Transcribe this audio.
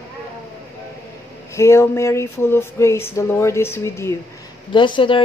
Hail Mary, full of grace, the Lord is with you. Blessed are